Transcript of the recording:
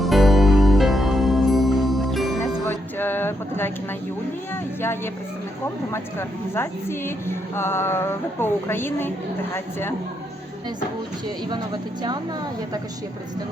Мене звуть Подолякіна Юлія, я є представником громадської організації ВПО України «Інтеграція». Мене звуть Іванова Тетяна, я також є представником.